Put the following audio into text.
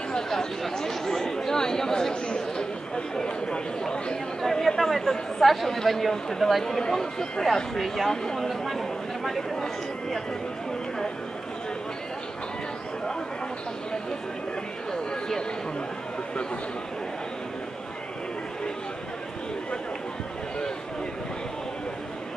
Да, я вот Мне там этот Саша звонил, ты дала телефон, все в порядке. Я, ну, он нормально, нормально. Нет, потому что там была детский, потому что все. Он достаточно.